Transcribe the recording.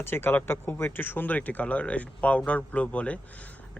এই কালারটা খুব একটি সুন্দর একটি colour, powder blue বলে।